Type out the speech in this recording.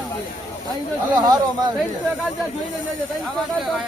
હાલો, હારો માલ છે. 300 કાલ જોઈને લેજો, 300.